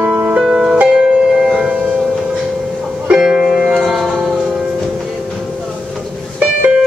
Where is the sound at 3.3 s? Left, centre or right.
Centre.